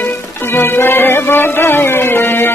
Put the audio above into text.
वो गए वो गए।